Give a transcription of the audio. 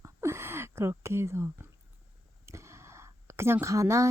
그렇게 해서 그냥 가나?